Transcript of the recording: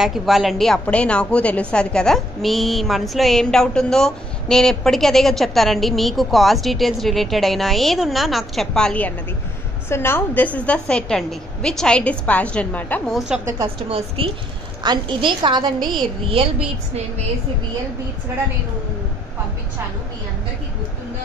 ఇవ్వాలండి, అప్పుడే నాకు తెలుస్తుంది కదా మీ మనసులో ఏం డౌట్ ఉందో. నేను ఎప్పటికీ అదే కదా చెప్తానండి, మీకు cost details related అయినా ఏదున్నా నాకు చెప్పాలి అన్నది. So now this is the set అండి which I dispatched అనమాట most of the కస్టమర్స్కి. అండ్ ఇదే కాదండి, రియల్ బీట్స్ నేను వేసి రియల్ బీట్స్ కూడా నేను పంపించాను. మీ అందరికీ గుర్తుందో.